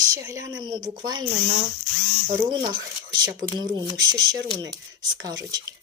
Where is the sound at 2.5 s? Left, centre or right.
Centre.